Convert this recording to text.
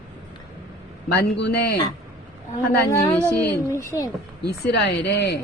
만군의 하나님이신 이스라엘의.